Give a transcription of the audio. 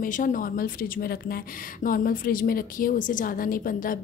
हमेशा normal fridge में रखना है। नॉर्मल फ्रिज में रखिए उसे, ज़्यादा नहीं, 15।